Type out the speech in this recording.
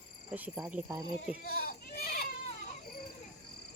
कशी काढली काय माहिती.